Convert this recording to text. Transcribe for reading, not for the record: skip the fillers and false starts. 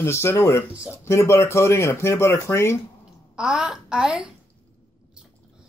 In the center with a peanut butter coating and a peanut butter cream. I.